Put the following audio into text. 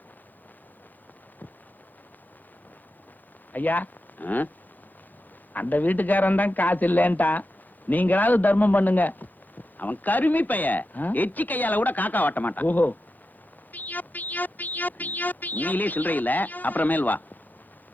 ஐயா, ஆ? அந்த வீட்டுக்காரன் தான் காசு இல்லைன்ட்டான். நீங்களாவது தர்மம் பண்ணுங்க. அவன் கருமி பைய. ஆ? எச்சி கையால கூட காக்கா வாட்ட மாட்டான். ஓஹோ. உண்மையிலே சில்லறை இல்ல, அப்புறமேல் வா.